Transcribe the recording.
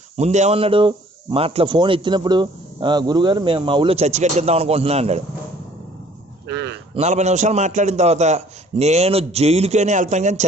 ముందేమన్నాడు, phone ఎత్తినప్పుడు గురుగారు మేము మా ఊళ్ళో చర్చి కట్టిద్దాం అనుకుంటున్నా అన్నాడు. 40 నిమిషాలు మాట్లాడిన తర్వాత నేను జైలుకైనా వెళ్తాను కానీ.